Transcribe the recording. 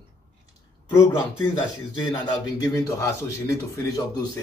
Program, things that she's doing and have been given to her, so she need to finish up those.